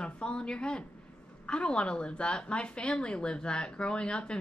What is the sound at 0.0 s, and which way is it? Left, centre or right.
A woman's voice, centre.